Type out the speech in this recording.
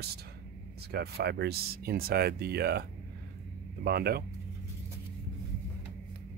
It's got fibers inside the Bondo.